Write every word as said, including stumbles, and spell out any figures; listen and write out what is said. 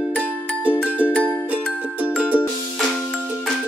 (no speech)